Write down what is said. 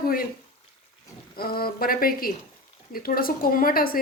होईल बऱ्यापैकी, म्हणजे थोडंसं कोमट असेल.